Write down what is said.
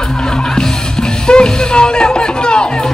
Tous les mains en l'air maintenant.